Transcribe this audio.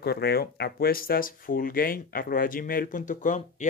correo apuestasfullgame@gmail.com y